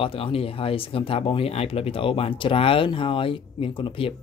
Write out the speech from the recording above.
ទាំងអស់គ្នាហើយសង្ឃឹមថាបងប្អូនអាចផលិតវីដេអូបានច្រើនហើយមានគុណភាព។